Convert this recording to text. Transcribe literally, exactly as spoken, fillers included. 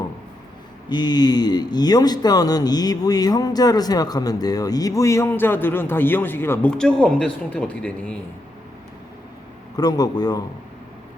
이 이형식 단어는 EV 형자를 생각하면 돼요. EV 형자들은 다 이형식이라 목적어가 없는데 수동태가 어떻게 되니? 그런 거고요.